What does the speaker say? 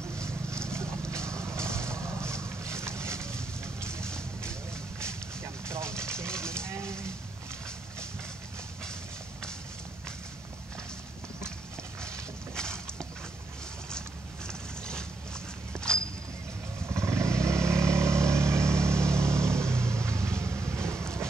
ចាំត្រង់ទេហ្នឹងឯង។